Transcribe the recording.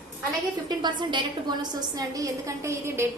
అలాగే 15% direct bonus వస్తుందండి. ఎందుకంటే ఇది